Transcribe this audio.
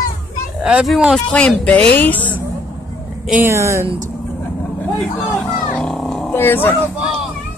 Everyone was playing bass, and there's a.